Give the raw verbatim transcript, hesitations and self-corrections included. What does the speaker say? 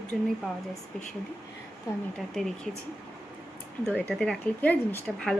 জন্যই পাওয়া যায় স্পেশালি। তো আমি এটাতে রেখেছি। তো এটাতে রাখলে কী হয়, জিনিসটা ভালো।